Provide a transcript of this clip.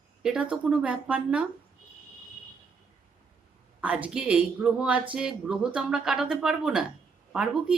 এটা তো কোনো ব্যাপার না। আজকে এই গ্রহ আছে, গ্রহ তো আমরা কাটাতে পারবো না, পারবো কি?